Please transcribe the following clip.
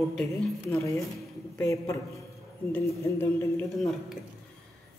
ബോട്ടിൽ നിറയെ പേപ്പർ എന്തുണ്ടെങ്കിലും അത് നിറയ്ക്കുക.